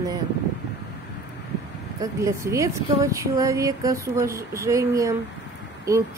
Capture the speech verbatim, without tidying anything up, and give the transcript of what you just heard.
Как для светского человека с уважением.